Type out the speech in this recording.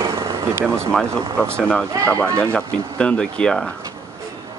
Aqui temos mais um profissional aqui trabalhando, já pintando aqui a